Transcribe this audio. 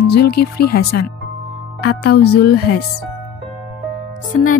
Zulkifli Hasan atau Zulhas. Senada.